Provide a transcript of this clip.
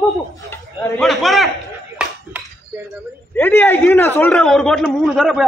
Ready ஆகி நான் சொல்றேன். ஒரு கோட்டில 3 தடவை போய்.